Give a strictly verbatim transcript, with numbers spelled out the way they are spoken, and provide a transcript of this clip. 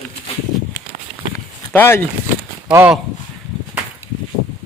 Tay! Oh.